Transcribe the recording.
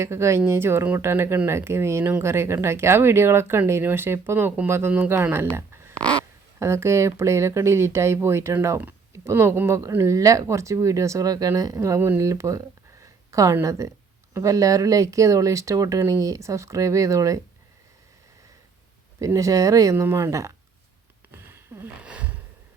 ഒക്കെ കഴിഞ്ഞ് ചോറും കൂട്ടാനൊക്കെ ഉണ്ടാക്കി, മീനും കറിയൊക്കെ ഉണ്ടാക്കി. ആ വീഡിയോകളൊക്കെ ഉണ്ടായിരുന്നു. പക്ഷേ ഇപ്പോൾ നോക്കുമ്പോൾ അതൊന്നും കാണാനില്ല. അതൊക്കെ എപ്പോഴേലൊക്കെ ഡിലീറ്റായി പോയിട്ടുണ്ടാവും. ഇപ്പോൾ നോക്കുമ്പോൾ നല്ല കുറച്ച് വീഡിയോസുകളൊക്കെയാണ് നിങ്ങളെ മുന്നിൽ ഇപ്പോൾ കാണുന്നത്. അപ്പോൾ എല്ലാവരും ലൈക്ക് ചെയ്തോളി, ഇഷ്ടപ്പെട്ടുകയാണെങ്കിൽ സബ്സ്ക്രൈബ് ചെയ്തോളി, പിന്നെ ഷെയർ ചെയ്യൊന്നും വേണ്ട.